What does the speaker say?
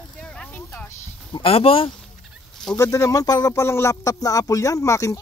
Macintosh. Aba, ang ganda naman, para palang laptop na Apple yan, Macintosh.